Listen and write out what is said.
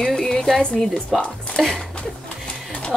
You guys need this box.